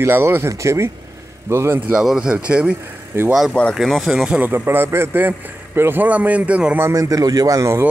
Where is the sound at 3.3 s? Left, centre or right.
Centre.